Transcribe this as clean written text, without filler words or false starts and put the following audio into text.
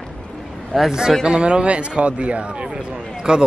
That has a circle in the middle of it. It's called the